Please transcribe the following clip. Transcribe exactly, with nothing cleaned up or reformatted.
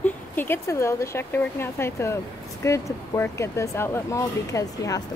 He gets a little distracted working outside, so it's good to work at this outlet mall because he has to.